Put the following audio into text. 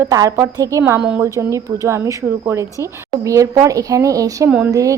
তো তারপর থেকে মা মঙ্গলচণ্ডীর পুজো আমি শুরু করেছি। তো বিয়ের পর এখানে এসে মন্দিরে